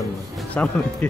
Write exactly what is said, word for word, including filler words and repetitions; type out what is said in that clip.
Sama.